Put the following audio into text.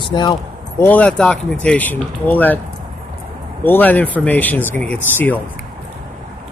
Now, all that documentation, all that information is going to get sealed.